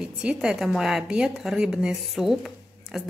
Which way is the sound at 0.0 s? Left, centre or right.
Centre.